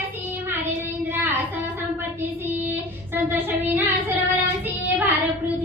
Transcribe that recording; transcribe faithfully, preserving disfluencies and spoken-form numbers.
मारे इंद्रा संपत्तीसी संतोष विना सुरवरासी भार पृथ्वी.